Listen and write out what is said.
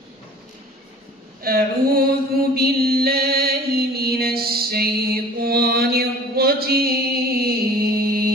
أعوذ بالله من الشيطان الرجيم.